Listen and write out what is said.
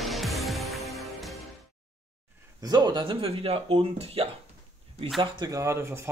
So, da sind wir wieder und ja, wie ich sagte gerade, das